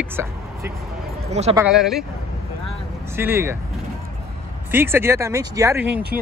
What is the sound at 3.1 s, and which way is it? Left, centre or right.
Speech, centre.